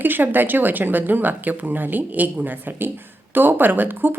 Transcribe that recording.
शब्दाचे वचन बदलून वाक्य पुन्हा लिही, 1 गुणासाठी. तो पर्वत खूप.